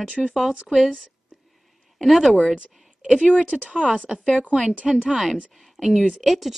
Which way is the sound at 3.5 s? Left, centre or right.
Right.